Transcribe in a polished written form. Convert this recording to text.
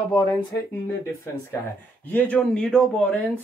Boranes है, इनमें difference क्या है? ये जो नीडोबोरेंस।